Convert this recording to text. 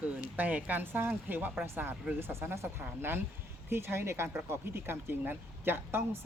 เกิน แต่การสร้างเทวปราสาทหรือศาสนสถานนั้น ที่ใช้ในการประกอบพิธีกรรมจริงนั้น จะต้อง